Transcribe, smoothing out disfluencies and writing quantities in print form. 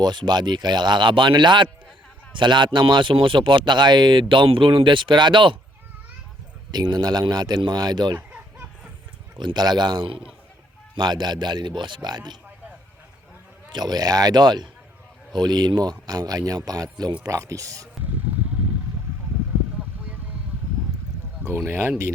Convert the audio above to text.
Boss Buddy. Kaya kakabahan ng lahat. Sa lahat ng mga sumusuporta kay Don Bruno Desperado. Tingnan na lang natin, mga idol, kung talagang madadali ni Boss Buddy. Joey Idol, hulihin mo ang kanyang pangatlong practice. Go na yan, di.